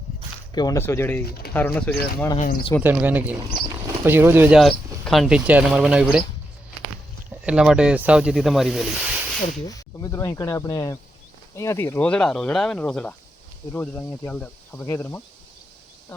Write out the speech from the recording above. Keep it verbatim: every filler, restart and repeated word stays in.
કેવો નશો જડે, સારો નશો જડે તો માણસ શું થાય એનું કાંઈ નક્કી નહીં. પછી રોજ રોજ આ ખાંડથી જ ચા તમારે બનાવવી પડે, એટલા માટે સાવચેતી તમારી પેલી. તો મિત્રો, અહીં કણે આપણે અહીંયાથી રોજડા રોજડા આવે ને, રોજડા, એ રોજડા અહીંયાથી હાલતા આપણે ખેતરમાં.